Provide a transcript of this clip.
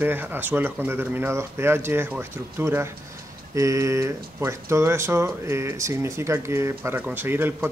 A suelos con determinados pH o estructuras. Pues todo eso significa que para conseguir el